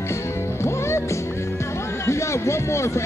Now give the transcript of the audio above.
What? We got one more for.